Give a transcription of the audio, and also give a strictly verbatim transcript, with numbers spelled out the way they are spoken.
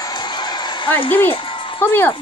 Alright, give me it. Hold me up.